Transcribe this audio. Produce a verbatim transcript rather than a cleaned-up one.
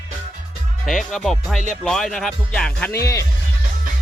เช็คระบบให้เรียบร้อยนะครับ ทุกอย่างคันนี้